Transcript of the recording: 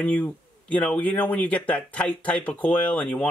When you get that tight type of coil and you want